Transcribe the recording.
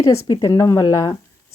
ఈ రెసిపీ తినడం వల్ల.